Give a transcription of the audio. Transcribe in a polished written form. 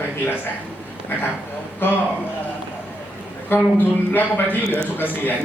ไปปีละแสนนะครับ ก็ลงทุนแล้วก็ไปที่เหลือสู่เกษียณ